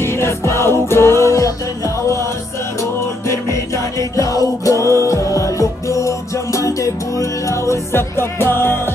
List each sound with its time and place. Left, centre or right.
0.0 s music: left
2.8 s music: left